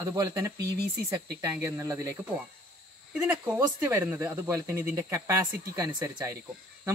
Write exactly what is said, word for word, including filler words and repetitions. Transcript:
അതുപോലെ തന്നെ P V C septic tank എന്നുള്ളതിലേക്ക് പോവാം. ഇതിന്റെ കോസ്റ്റ് വരുന്നത് അതുപോലെ തന്നെ ഇതിന്റെ കപ്പാസിറ്റിക്ക് അനുസരിച്ചായിരിക്കും.